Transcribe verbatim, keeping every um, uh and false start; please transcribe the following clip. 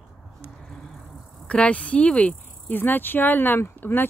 Красивый. Изначально в начале.